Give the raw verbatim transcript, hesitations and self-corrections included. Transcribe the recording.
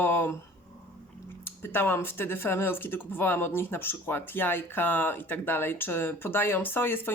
Pytałam wtedy farmerów, kiedy kupowałam od nich na przykład jajka i tak dalej, czy podają soję swoim